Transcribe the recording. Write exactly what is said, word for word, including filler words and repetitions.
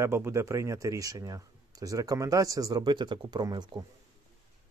Треба буде прийняти рішення. Тобто рекомендація зробити таку промивку.